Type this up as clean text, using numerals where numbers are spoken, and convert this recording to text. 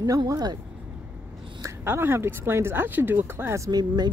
You know what? I don't have to explain this. I should do a class maybe.